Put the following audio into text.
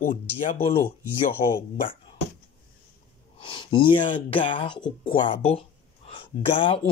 u diabolo yôhôl gba. Nyian gar u kwaghbo, gar u